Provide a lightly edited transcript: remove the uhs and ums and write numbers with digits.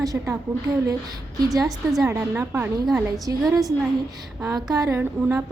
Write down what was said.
असे टाकून ठेवले की जास्त झाडांना पाणी घालायची गरज नाही, कारण.